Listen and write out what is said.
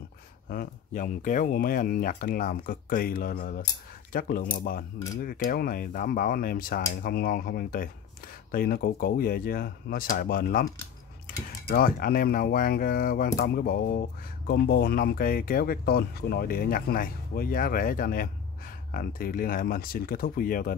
Đó, dòng kéo của mấy anh Nhật anh làm cực kỳ là chất lượng và bền. Những cái kéo này đảm bảo anh em xài không ngon không ăn tiền. Tuy nó cũ cũ vậy chứ nó xài bền lắm. Rồi anh em nào quan tâm cái bộ combo 5 cây kéo Ketone của nội địa Nhật này với giá rẻ cho anh em, anh thì liên hệ mình. Xin kết thúc video tại đây.